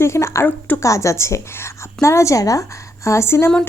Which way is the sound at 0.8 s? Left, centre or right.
Left.